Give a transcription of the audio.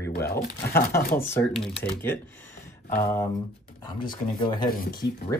Well. I'll certainly take it. I'm just going to go ahead and keep ripping.